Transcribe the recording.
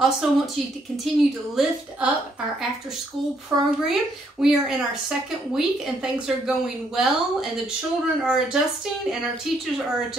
Also want you to continue to lift up our after-school program. We are in our second week and things are going well, and the children are adjusting and our teachers are adjusting.